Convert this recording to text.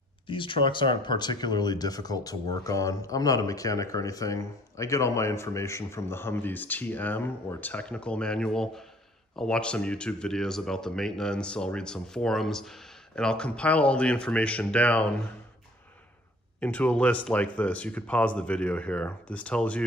These trucks aren't particularly difficult to work on. I'm not a mechanic or anything. I get all my information from the Humvee's TM, or technical manual. I'll watch some YouTube videos about the maintenance, I'll read some forums, and I'll compile all the information down into a list like this. You could pause the video here. This tells you